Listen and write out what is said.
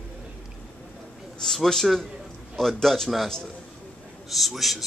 Swisher or Dutch Master? Swishers.